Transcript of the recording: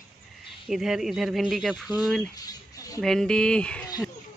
इधर इधर भिंडी का फूल, भिंडी।